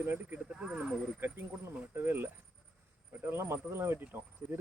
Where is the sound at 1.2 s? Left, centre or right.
Right.